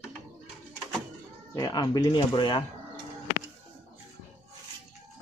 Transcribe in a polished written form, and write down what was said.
Saya ambil ini ya bro ya.